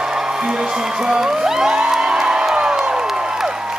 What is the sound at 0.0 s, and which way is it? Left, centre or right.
Speech, centre.